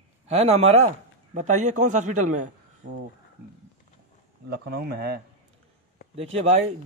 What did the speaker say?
है ना हमारा, बताइए कौन सा हॉस्पिटल में है? वो लखनऊ में है। देखिए भाई।